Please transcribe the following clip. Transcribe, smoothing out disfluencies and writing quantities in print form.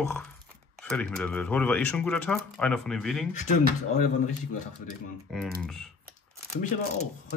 Fertig mit der Welt. Heute war eh schon ein guter Tag. Einer von den wenigen. Stimmt, heute war ein richtig guter Tag für dich, Mann. Und für mich aber auch.